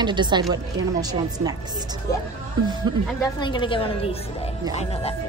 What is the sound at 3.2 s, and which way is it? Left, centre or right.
A woman's voice, centre.